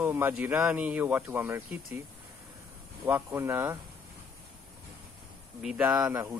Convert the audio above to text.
Majirani, hiyo watu wa marikiti wako na bidhaa na.